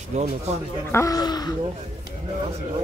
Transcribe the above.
Donuts.